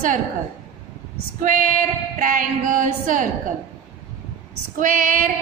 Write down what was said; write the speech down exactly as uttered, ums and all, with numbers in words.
Circle, square, triangle, circle, square.